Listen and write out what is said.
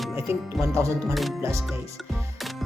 I think 1,200 plus, guys.